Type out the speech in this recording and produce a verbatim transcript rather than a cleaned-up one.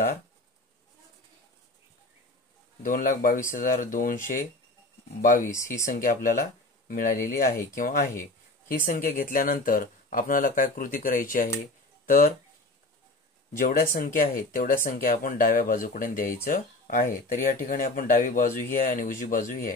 दोन लाख बावीस हजार दोनशे बावीस ही संख्या आपल्याला मिळालेली आहे किंवा आहे. ही संख्या घेतल्यानंतर आपल्याला काय कृती करायची आहे, तर जेवढ्या संख्या आहेत तेवढ्या संख्या आपण डाव्या बाजूकडे द्यायचं आहे. तर या ठिकाणी आपण डावी बाजू ही आहे आणि उजवी बाजू ही आहे.